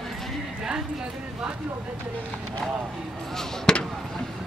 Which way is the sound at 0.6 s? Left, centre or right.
Centre.